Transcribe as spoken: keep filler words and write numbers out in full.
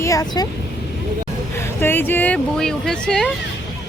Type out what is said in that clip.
আছে। তো এই যে বই উঠেছে।